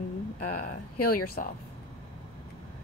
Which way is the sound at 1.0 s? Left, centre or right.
Left.